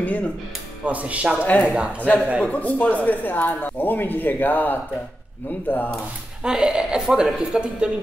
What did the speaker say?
Menino. Nossa, é chato com regata, né, velho? Quantos fora você vê assim, ah, não, homem de regata, não dá. É foda, né? Porque fica tentando.